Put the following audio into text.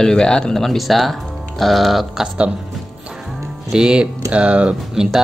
WA teman-teman bisa custom. Jadi minta.